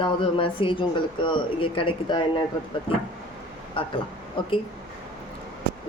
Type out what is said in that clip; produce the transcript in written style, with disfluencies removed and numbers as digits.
ஏதாவது மெசேஜ் உங்களுக்கு இங்கே கிடைக்குதா என்னன்றதை பற்றி பார்க்கலாம். ஓகே.